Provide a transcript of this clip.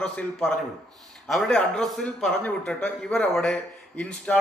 അഡ്രസ്സിൽ പറഞ്ഞു വിടും. അവരുടെ അഡ്രസ്സിൽ പറഞ്ഞു വിട്ടിട്ട് ഇവരവിടെ ഇൻസ്റ്റാൾ.